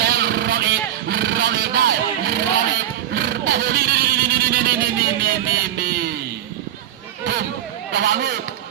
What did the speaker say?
รองเอกรองเอกได้รองเอกโอ้โหนี่นี่นี่นี่นี่นี่นี่นี่นี่ ทุ่มระวังลูก